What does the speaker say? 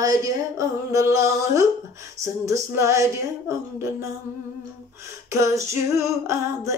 Light, yeah, all along. Send us light, yeah, all along. 'Cause you are the